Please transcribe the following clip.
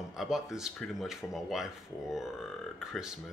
I bought this pretty much for my wife for Christmas.